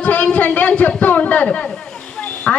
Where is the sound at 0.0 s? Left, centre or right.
Left.